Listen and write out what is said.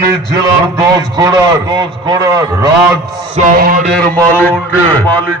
জেলার 10 ঘোড়ার রাজ সাউন্ডের মালিককে।